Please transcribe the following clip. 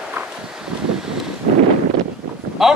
All